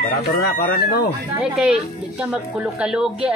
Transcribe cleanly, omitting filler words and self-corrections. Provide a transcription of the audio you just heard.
Barato na para nimo. Eh kay di ka magkulo-kalugi.